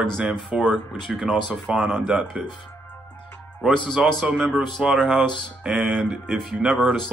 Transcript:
Exam 4, which you can also find on DatPiff. Royce is also a member of Slaughterhouse, and if you've never heard of